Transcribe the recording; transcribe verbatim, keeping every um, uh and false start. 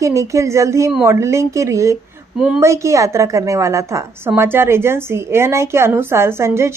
कि निखिल जल्द ही मॉडलिंग के लिए मुंबई की यात्रा करने वाला था। समाचार agency A N I के अनुसार संजय।